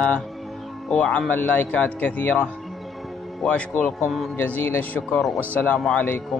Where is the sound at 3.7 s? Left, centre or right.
Left.